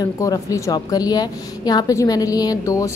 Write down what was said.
उनको रफली चॉप कर लिया है। यहाँ पे जी मैंने लिए हैं 2 से